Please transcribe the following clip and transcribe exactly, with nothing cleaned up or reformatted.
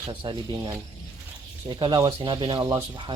Sa libingan. So ikalawa, sinabi ng Allah subhanahu.